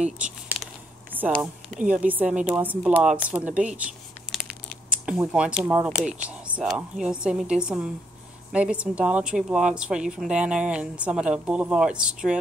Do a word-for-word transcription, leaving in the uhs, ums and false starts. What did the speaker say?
Beach. So you'll be seeing me doing some vlogs from the beach. We're going to Myrtle Beach. So you'll see me do some, maybe some Dollar Tree vlogs for you from down there and some of the Boulevard Strip.